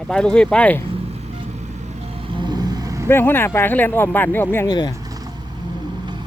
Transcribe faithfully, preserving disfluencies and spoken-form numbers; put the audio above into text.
ไปลูกพี่ไป แม่งหัวหน้าปลาเขาเรียนอ้อมบ้านนี่อ้อมเมี่ยงนี่เลย